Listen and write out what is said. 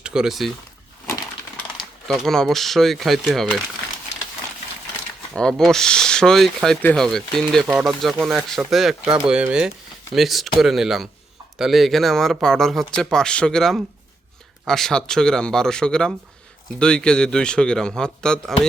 করেছি, তখন অবশ্যই খাইতে হবে, অবশ্যই খাইতে হবে। তিনটে পাউডার যখন একসাথে একটা বয়েমে মিক্সড করে নিলাম, তাহলে এখানে আমার পাউডার হচ্ছে 500 গ্রাম আর 700 গ্রাম, 1200 গ্রাম, 2 কেজি 200 গ্রাম। অর্থাৎ আমি